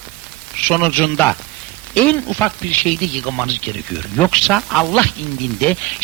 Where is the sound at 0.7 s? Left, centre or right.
Left.